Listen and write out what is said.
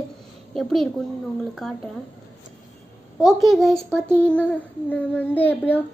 எப்படி இருக்கும்னு உங்களுக்கு காட்டுறேன். ஓகே கைஸ், பார்த்தீங்கன்னா நான் வந்து எப்படியோ.